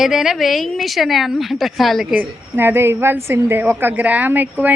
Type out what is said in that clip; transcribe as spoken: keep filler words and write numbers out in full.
ఏదైనా వేయింగ్ మిషనే అనమాట వాళ్ళకి. అదే ఇవ్వాల్సిందే. ఒక గ్రామ్ ఎక్కువ.